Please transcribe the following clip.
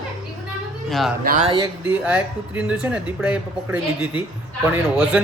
હા, ને આ એક કૂતરીનું છે ને દીપડાએ પકડી લીધી હતી, પણ એનું વજન.